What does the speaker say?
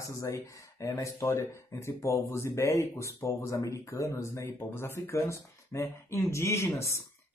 Aí na história entre povos ibéricos, povos americanos, né, e povos africanos, né, indígenas.